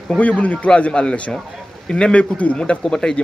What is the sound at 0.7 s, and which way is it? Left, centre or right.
A man's voice, left.